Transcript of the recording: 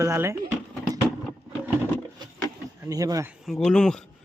झालंय. आणि हे बघा गोलू.